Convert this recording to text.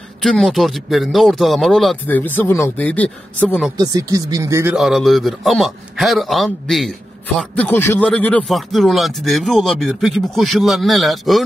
Tüm motor tiplerinde ortalama rolanti devri 0.7-0.8 bin devir aralığıdır ama her an değil. Farklı koşullara göre farklı rolanti devri olabilir. Peki bu koşullar neler?